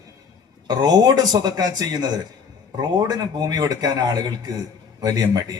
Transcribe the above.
Road സ്വതക്ക ചെയ്യുന്നത്, റോഡിന് ഭൂമി കൊടുക്കാൻ ആളുകൾക്ക് വലിയ മടി.